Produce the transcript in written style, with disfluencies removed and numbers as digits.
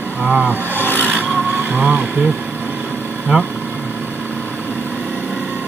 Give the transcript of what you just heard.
Ah, okay. Ja.